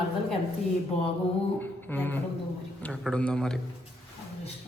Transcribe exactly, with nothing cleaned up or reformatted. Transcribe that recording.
మరదలకి ఎంత ఈ భోగం ఎక్కడుందో మరి. ఎక్కడుందో మరి. అదృష్టం.